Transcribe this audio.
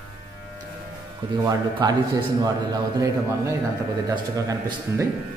కొద్దిగా వాళ్ళు ఖాళీ చేసిన వాళ్ళు ఇలా వదిలేయడం వల్ల ఇదంతా కొద్దిగా డస్ట్గా కనిపిస్తుంది.